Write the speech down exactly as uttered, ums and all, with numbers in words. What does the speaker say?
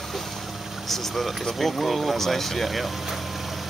This is the, the Walker It's been well organisation. organised, yeah. Yeah.